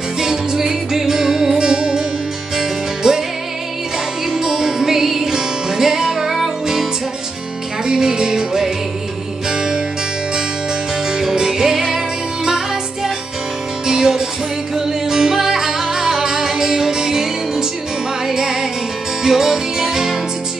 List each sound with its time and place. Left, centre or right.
0.2 s music: centre
4.3 s music: centre
7.8 s music: centre
11.1 s music: centre